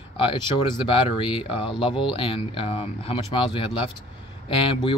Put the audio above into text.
It showed us the battery level and how much miles we had left. And we